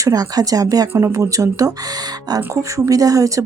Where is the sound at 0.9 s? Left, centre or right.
Right.